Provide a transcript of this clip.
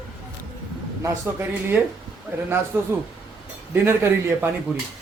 નાસ્તો કરી લઈએ. અરે નાસ્તો શું, ડિનર કરી લઈએ, પાણીપુરી.